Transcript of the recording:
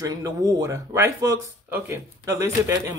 Drink the water. Right, folks? Okay. Elizabeth and